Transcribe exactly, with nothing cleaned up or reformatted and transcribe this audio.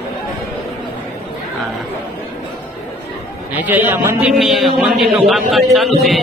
હા, ને જો અહીંયા મંદિરની મંદિરનું કામકાજ ચાલુ છે.